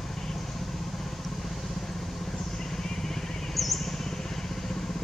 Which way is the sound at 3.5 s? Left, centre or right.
Centre.